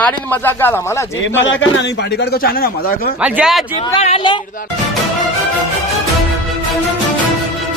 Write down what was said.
ఆడింది మజాక్ కాదా మళ్ళా? ఏం మజాకా? నీ బండి కాడికి వచ్చి అన్నా మజాకు? మళ్ళీ జీప్ కాడ.